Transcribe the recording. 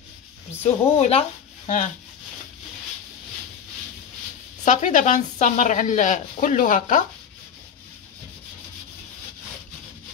بسهولة. ها صافي، دابا نستمر على كله هكا.